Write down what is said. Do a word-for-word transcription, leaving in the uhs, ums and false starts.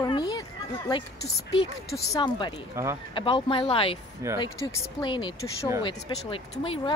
For me, like to speak to somebody Uh-huh. about my life, Yeah. like to explain it, to show Yeah. it, especially like to my.